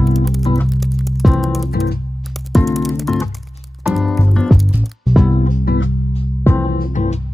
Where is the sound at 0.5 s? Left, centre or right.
Centre.